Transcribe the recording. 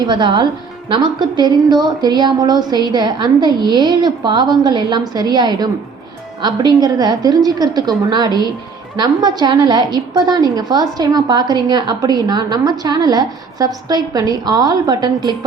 செய்வதால் நமக்கு தெரிந்தோ தெரியாமலோ செய்த அந்த 7 பாவங்கள் எல்லாம் சரியாயிடும் அப்படிங்கிறத தெரிஞ்சுக்கிறதுக்கு முன்னாடி நம்ம சேனலை இப்போ தான் நீங்கள் ஃபர்ஸ்ட் டைமாக பார்க்குறீங்க அப்படின்னா நம்ம சேனலை சப்ஸ்கிரைப் பண்ணி all button click.